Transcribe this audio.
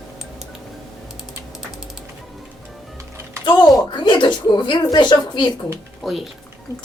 О, квіточку! Він знайшов квітку. Ой.